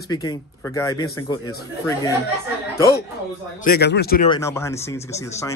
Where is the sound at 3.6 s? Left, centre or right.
Left.